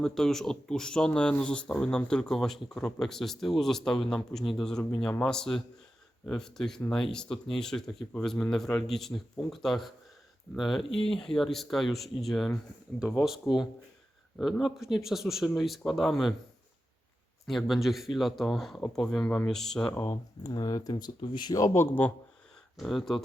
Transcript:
To już odtłuszczone, no zostały nam tylko właśnie koroplexy z tyłu, zostały nam później do zrobienia masy w tych najistotniejszych, takich powiedzmy newralgicznych punktach i Yariska już idzie do wosku. No a później przesuszymy i składamy. Jak będzie chwila, to opowiem Wam jeszcze o tym, co tu wisi obok, bo to